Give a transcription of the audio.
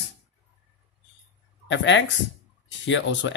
Fx, here also.